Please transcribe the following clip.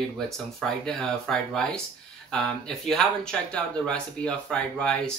With some fried rice. If you haven't checked out the recipe of fried rice,